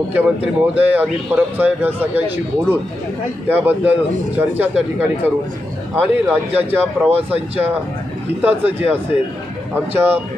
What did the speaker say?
मुख्यमंत्री महोदय अनिल परब साहेब ह्या सगळ्यांशी बोलून त्याबद्दल चर्चा त्या ठिकाणी करू आणि राज्याच्या प्रवाशांच्या हिताचं जे असेल, आमच्या.